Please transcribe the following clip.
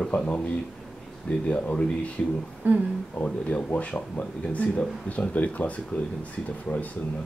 Part normally they are already healed or they are washed out, but you can see that this one is very classical. You can see the fluorescent.